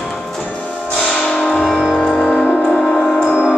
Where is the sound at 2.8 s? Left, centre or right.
Centre.